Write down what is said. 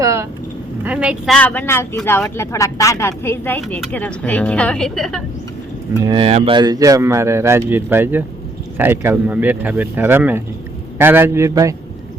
અમે ચા બનાવતી જાવ એટલે થોડાક ટાઢા થઈ જાય ને, ગરમ થઈ ગયા હોય તો. ને આ બાજુ જો અમારે રાજવીરભાઈ જો સાયકલમાં બેઠા બેઠા રમે છે. કા રાજવીરભાઈ?